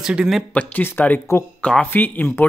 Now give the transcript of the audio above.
ने 25 तारीख को काफ़ी इंपॉर्टेंट।